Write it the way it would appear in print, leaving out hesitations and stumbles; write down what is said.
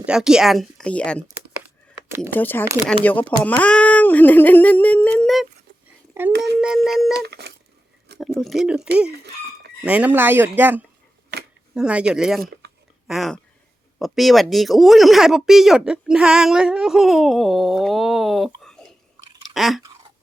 จะเอากี่อันเอากี่อัน กินเช้าเช้าๆกินอันเดียวก็พอมั้งเน่นเน่นเน่นเน่นเน่นเน่น อันเน่นเน่นเน่นเน่น ดูสิดูสิ ไหนน้ำลายหยดยัง น้ำลายหยดหรือยัง อ้าว ป๊อปปี้หวัดดีอุ้ยน้ำลายป๊อปปี้หยดเป็นทางเลยโอ้โห อ่ะ